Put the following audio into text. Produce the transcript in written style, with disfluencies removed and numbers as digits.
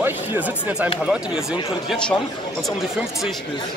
Hier sitzen jetzt ein paar Leute, wie ihr sehen könnt, jetzt schon, und zwar um die 50.